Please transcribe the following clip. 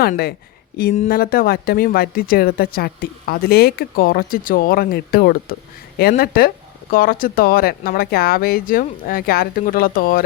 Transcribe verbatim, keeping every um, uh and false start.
കണ്ടേ, ഇന്നലത്തെ വറ്റമീൻ വറ്റിച്ചെടുത്ത ചട്ടി, അതിലേക്ക് കുറച്ച് ചോറങ്ങ് ഇട്ട് കൊടുത്തു. എന്നിട്ട് കുറച്ച് തോരൻ, നമ്മുടെ ക്യാബേജും ക്യാരറ്റും കൂട്ടുള്ള തോരൻ.